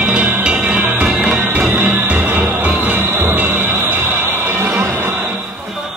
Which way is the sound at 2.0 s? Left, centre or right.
Right.